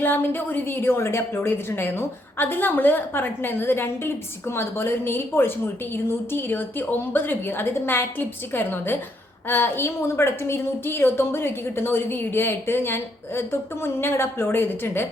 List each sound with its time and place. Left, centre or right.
0.0 s a woman's voice: left